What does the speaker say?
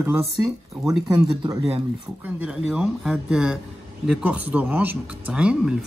Glacé هو اللي كندردرو عليها من الفوق. كندير عليهم هاد l'écorce d'orange مقطعين من.